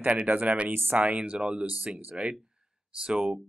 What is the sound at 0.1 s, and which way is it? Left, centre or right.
Speech, right.